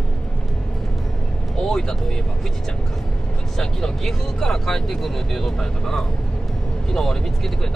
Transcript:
大分といえば富士ちゃんか。富士ちゃん昨日岐阜から帰ってくるって言うとったんやったかな。昨日俺見つけてくれた。